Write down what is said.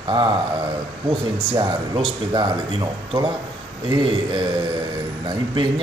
A potenziare l'ospedale di Nottola e impegna.